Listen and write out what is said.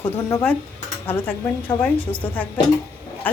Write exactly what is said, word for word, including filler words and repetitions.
ধন্যবাদ। ভালো থাকবেন সবাই, সুস্থ থাকবেন।